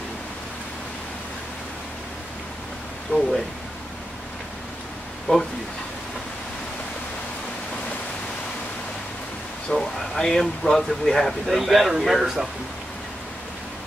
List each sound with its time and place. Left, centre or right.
3.1 s speech: left
5.3 s speech: left
9.7 s speech: centre